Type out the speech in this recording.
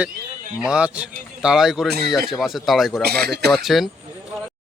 মাছ তাড়াই করে নিয়ে যাচ্ছে, বাসের তাড়াই করে, আপনারা দেখতে পাচ্ছেন।